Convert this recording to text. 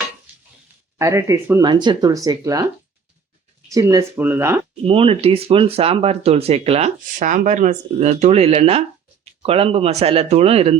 அரை டீஸ்பூன் மஞ்சள் தூள் சேர்க்கலாம். சின்ன ஸ்பூனு தான். 3 டீஸ்பூன் சாம்பார் தூள் சேர்க்கலாம். சாம்பார் தூள் இல்லைன்னா குழம்பு மசாலா தூளும்.